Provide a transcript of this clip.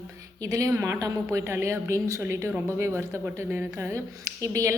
இதுலேயும் மாட்டாமல் போயிட்டாலே அப்படின்னு சொல்லிட்டு ரொம்பவே வருத்தப்பட்டு இருக்காங்க. இப்படி.